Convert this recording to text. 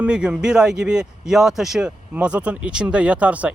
20 gün, bir ay gibi yağ taşı mazotun içinde yatarsa.